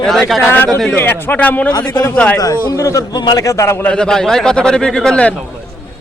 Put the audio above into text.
এই কাকা কিন্তু নিল। 100টা মনে যদি কম চায়, 15 তো মালিকের দ্বারা বলে। এই যে ভাই, ভাই কত করে বিক্রি করলেন?